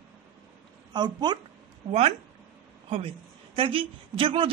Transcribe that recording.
Output 1 হবে। তাহলে কি যে কোনো।